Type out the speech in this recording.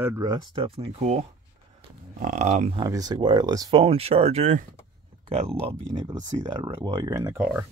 Headrest, definitely cool. Obviously wireless phone charger. Gotta love being able to see that right while you're in the car.